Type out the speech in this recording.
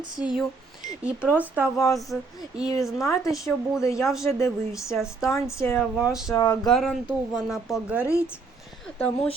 І просто вас. І знаєте, що буде? Я вже дивився. Станція ваша гарантовано погорить, тому.